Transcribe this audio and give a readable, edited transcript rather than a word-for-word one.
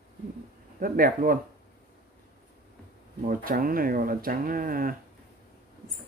Rất đẹp luôn. Màu trắng này gọi là trắng.